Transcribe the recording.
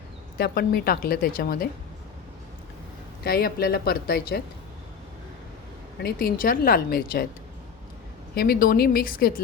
त्या पण मी टाकल्या त्याच्यामध्ये. त्याही आपल्याला परतायच्या आहेत. आणि 3-4 लाल मिरच्या आहेत. हे मी दोन्ही मिक्स घेतले.